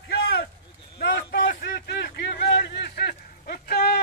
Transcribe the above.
Να σπάσει της κυβέρνησης.